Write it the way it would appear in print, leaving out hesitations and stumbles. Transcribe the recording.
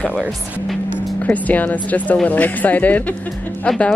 Colors. Kristianna's just a little excited about